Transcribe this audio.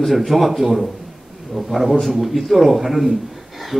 것을 종합적으로 바라볼 수 있도록 하는.